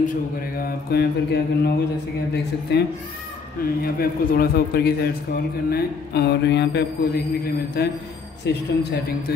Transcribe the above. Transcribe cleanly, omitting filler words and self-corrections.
Show करेगा। आपको यहाँ पर क्या करना होगा, जैसे कि आप देख सकते हैं यहाँ पे आपको थोड़ा सा ऊपर की साइड स्क्रॉल करना है और यहाँ पे आपको देखने के लिए मिलता है सिस्टम सेटिंग। तो।